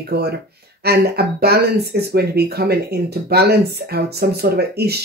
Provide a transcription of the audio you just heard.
Good. And a balance is going to be coming in to balance out some sort of an issue.